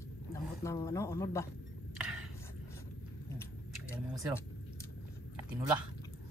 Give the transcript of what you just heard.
Lambot ng ano, unod ba? Ayan mga master, oh. Tinula.